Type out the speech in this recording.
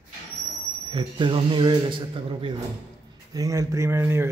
Este dos niveles esta propiedad. En el primer nivel.